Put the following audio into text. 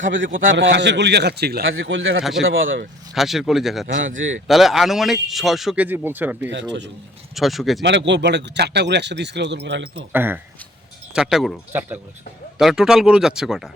খাবে যে কোথায় পাওয়া মানে খাসির যাবে? কলিজা খাচ্ছে এগুলা। খাসির কলিজা খাচ্ছে, কোথায় পাওয়া যাবে? খাসির কলিজা খাচ্ছে। হ্যাঁ জি। তাহলে আনুমানিক 600 কেজি বলছেন আপনি? হ্যাঁ, 600। 600 কেজি। মানে চারটা করে একসাথে স্কেলে ওজন করা হলে তো। হ্যাঁ, চারটা গরু। চারটা করে একসাথে। তাহলে টোটাল গরু যাচ্ছে কয়টা?